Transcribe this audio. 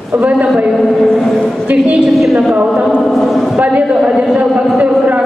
В этом бою техническим нокаутом победу одержал боксер.